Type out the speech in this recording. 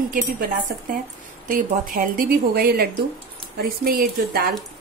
के भी बना सकते हैं, तो ये बहुत हेल्दी भी होगा ये लड्डू। और इसमें ये जो दाल